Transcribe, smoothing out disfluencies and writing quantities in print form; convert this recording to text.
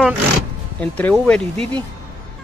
Entre Uber y Didi.